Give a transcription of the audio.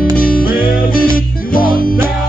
Well, we walked down.